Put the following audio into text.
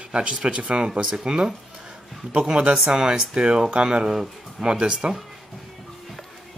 La 15 frame pe secundă. După cum vă dați seama, este o cameră modestă.